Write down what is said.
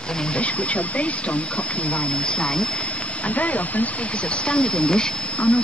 In English, which are based on Cockney rhyming slang, and very often speakers of Standard English are not.